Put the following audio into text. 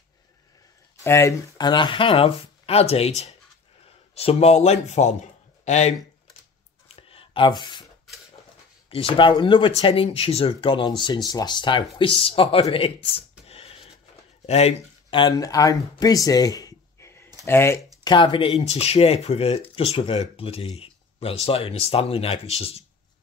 And I have added some more length on. It's about another 10 inches have gone on since last time we saw it. And I'm busy carving it into shape with a bloody, well, it's not even a Stanley knife, it's just